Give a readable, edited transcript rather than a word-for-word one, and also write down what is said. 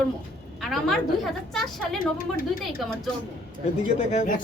আর আমার 2004 সালে নভেম্বর 2 তারিখ আমার জন্ম। এদিকে।